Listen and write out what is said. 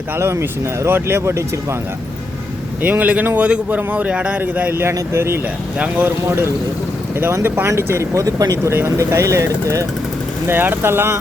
கலவை மிஷினை ரோட்லேயே போட்டு வச்சுருப்பாங்க. இவங்களுக்குன்னு ஒதுக்குப்புறமாக ஒரு இடம் இருக்குதா இல்லையான்னு தெரியல. அங்கே ஒரு மோடு இருக்குது. இதை வந்து பாண்டிச்சேரி பொதுப்பணித்துறை வந்து கையில் எடுத்து இந்த இடத்தெல்லாம்.